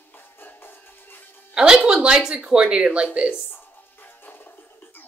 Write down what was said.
I like when lights are coordinated like this.